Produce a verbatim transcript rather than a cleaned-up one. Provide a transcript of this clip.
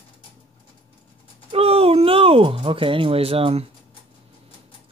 Oh no! Okay, anyways, um...